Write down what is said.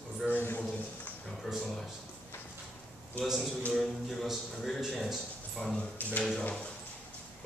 Are very important in our personal lives. The lessons we learn give us a greater chance of finding a better job.